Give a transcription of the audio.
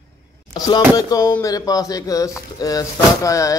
अस्सलाम वालेकुम, मेरे पास एक स्टॉक आया है।